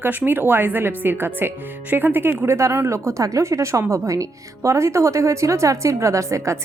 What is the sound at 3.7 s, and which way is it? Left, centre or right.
Speech, right.